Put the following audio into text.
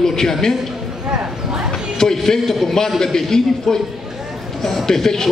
Loteamento foi feita por Mário Gabellini, foi aperfeiçoada.